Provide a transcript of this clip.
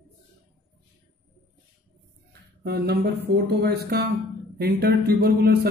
Number fourth होगा इसका इंटरट्यूबरकुलर।